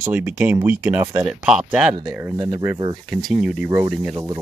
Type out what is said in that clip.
Became weak enough that it popped out of there, and then the river continued eroding it a little.